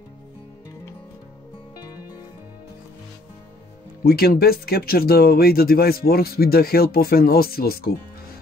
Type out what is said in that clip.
We can best capture the way the device works with the help of an oscilloscope.